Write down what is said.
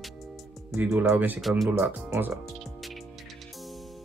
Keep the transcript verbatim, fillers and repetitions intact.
dis dola oubyen senkant dola, konsa.